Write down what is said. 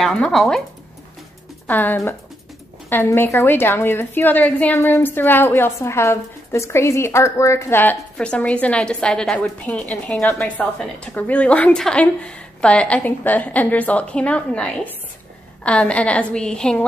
Down the hallway and make our way down. We have a few other exam rooms throughout. We also have this crazy artwork that for some reason I decided I would paint and hang up myself, and it took a really long time, but I think the end result came out nice. And as we hang